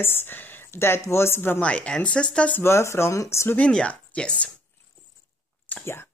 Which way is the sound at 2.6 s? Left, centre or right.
Left.